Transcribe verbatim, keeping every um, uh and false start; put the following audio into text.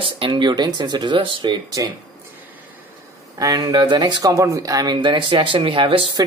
N-butane, since it is a straight chain. And uh, the next compound, I mean the next reaction we have is